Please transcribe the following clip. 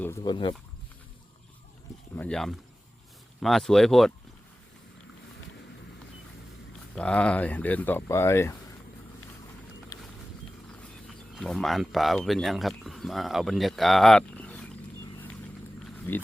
ทุกคนครับ มายาม มาสวยโพด ไป เดินต่อไป บ่หมานป่าบ่เป็นหยังครับ มาเอาบรรยากาศ